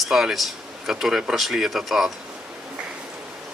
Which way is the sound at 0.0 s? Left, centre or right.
Centre.